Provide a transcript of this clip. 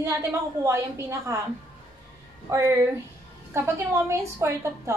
Hindi natin makukuha yung pinaka, or kapag kinuha mo yung square root of 12,